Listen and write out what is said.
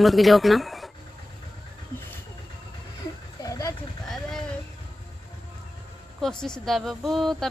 ᱟᱢᱨᱩᱫ ᱜᱮ ᱡᱚ ᱠᱟᱱᱟ᱾ ᱪᱮᱦᱨᱟ ᱪᱷᱩᱯᱟ ᱨᱮ᱾ ᱠᱳᱥᱤᱥ ᱫᱟᱭ ᱵᱟᱹᱵᱩ᱾